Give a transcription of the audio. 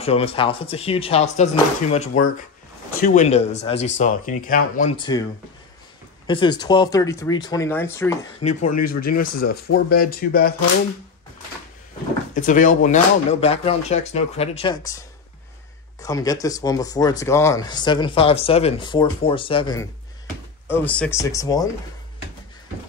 Showing this house. It's a huge house, doesn't need too much work. Two windows, as you saw. Can you count? 1, 2. This is 1233 29th Street, Newport News, Virginia. This is a 4-bed, 2-bath home. It's available now. No background checks, no credit checks. Come get this one before it's gone. 757-447-0661.